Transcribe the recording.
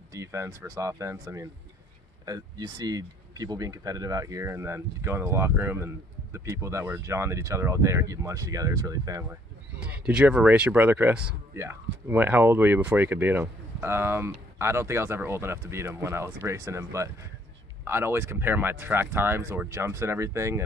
Defense versus offense. I mean, you see people being competitive out here, and then you go in the locker room, and the people that were jawing at each other all day are eating lunch together. It's really family. Did you ever race your brother Chris? Yeah. How old were you before you could beat him? I don't think I was ever old enough to beat him when I was racing him, but I'd always compare my track times or jumps and everything.